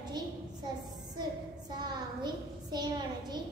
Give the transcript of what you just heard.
جي سس سهاوي سيوهڻ جي.